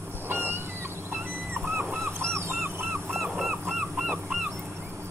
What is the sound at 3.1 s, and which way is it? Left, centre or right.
Honk, centre.